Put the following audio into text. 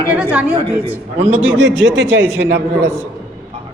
এটা জানিয়েও দিয়েছি। অন্যদিক দিয়ে যেতে চাইছেন আপনারা।